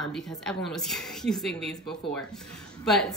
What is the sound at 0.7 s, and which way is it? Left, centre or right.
A woman's voice, centre.